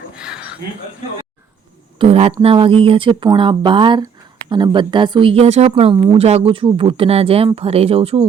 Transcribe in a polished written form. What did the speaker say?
તો રાતના વાગી ગયા છે 11:45 અને બધા સૂઈ ગયા છે, પણ હું જાગું છું, ભૂતના જેમ ફરે જાઉં છું.